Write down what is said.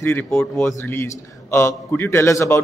Report was released. Could you tell us about